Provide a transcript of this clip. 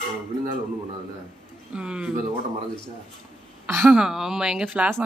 விழுந்தாலும் ஒன்றும் பண்ணாதுல்ல. இப்போ அந்த ஓட்டம் மறைஞ்சிருச்சா? ஆமாம், எங்கள் ஃப்ளாஷ்.